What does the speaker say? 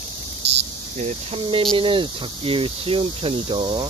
예, 참매미는 잡기 쉬운 편이죠.